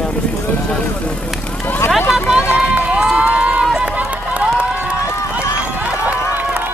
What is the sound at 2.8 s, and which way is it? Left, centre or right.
Run, centre.